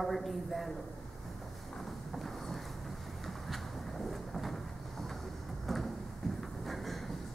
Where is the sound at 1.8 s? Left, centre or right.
Centre.